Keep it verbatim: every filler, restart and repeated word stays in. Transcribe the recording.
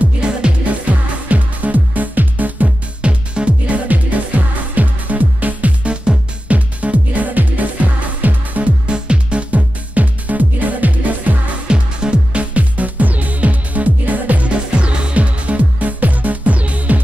(no speech)